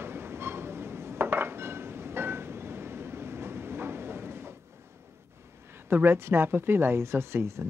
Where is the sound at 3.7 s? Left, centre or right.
Right.